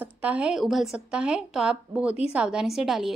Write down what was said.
सकता है, उबल सकता है, तो आप बहुत ही सावधानी से डालिए।